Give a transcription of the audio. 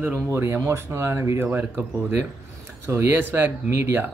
ரொம்ப ஒரு எமோஷ்னலான வீடியோவாக இருக்க போகுது. So ஏஸ்வேக் media.